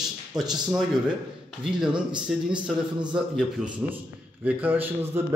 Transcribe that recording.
Açısına göre villanın istediğiniz tarafınıza yapıyorsunuz ve karşınızda.